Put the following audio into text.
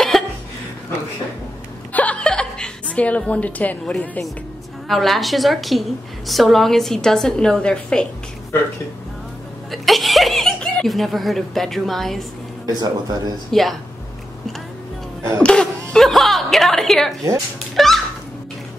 Okay. Scale of 1 to 10, what do you think? Now lashes are key, so long as he doesn't know they're fake. Okay. You've never heard of bedroom eyes? Is that what that is? Yeah. Get out of here! Yeah.